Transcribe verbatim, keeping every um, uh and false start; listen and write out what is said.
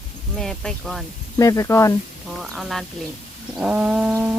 แม่ไปก่อน แม่ไปก่อน พอเอาลานไปเล่น อ๋อ